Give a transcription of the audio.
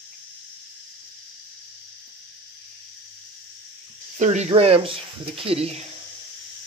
30 grams for the kitty.